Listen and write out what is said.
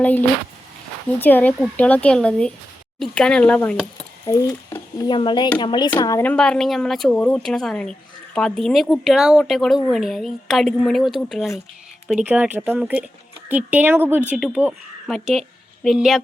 നമ്മളതിൽ ഈ ചെറിയ കുട്ടികളൊക്കെ ഉള്ളത് പിടിക്കാനുള്ള പണി. അത് ഈ നമ്മളീ സാധനം പറഞ്ഞ് നമ്മളെ ചോറ് ഊറ്റണ സാധനമാണ്. അപ്പം അതിൽ നിന്ന് കുട്ടികളെ ഓട്ടേക്കൂടെ പോവുകയാണ്. ഈ കടുകുമണി പോലത്തെ കുട്ടികളാണ് പിടിക്കാൻ പറ്റുന്നത്. അപ്പം നമുക്ക് കിട്ടിയതിനെ നമുക്ക് പിടിച്ചിട്ടിപ്പോൾ മറ്റേ വലിയ.